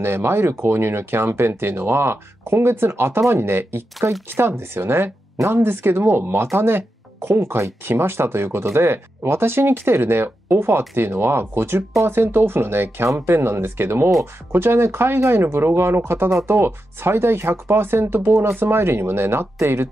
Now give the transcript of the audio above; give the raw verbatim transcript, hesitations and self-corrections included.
ね、マイル購入のキャンペーンっていうのは、今月の頭にね、一回来たんですよね。なんですけども、またね、今回来ましたということで、私に来ているね、オファーっていうのはごじゅっパーセントオフのね、キャンペーンなんですけども、こちらね、海外のブロガーの方だと最大ひゃくパーセントボーナスマイルにもね、なっている。